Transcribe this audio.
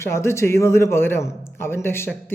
പക്ഷെ അത് ചെയ്യുന്നതിന് പകരം അവന്റെ ശക്തി.